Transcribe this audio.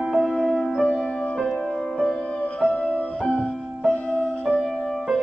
(no speech)